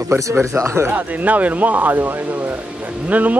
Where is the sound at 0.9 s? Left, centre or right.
Right.